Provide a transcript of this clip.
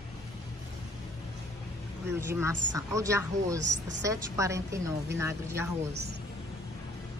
Olha o de maçã. Olha o de arroz, tá 7,49, vinagre de arroz.